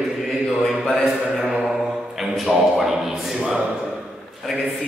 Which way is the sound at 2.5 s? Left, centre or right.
Centre.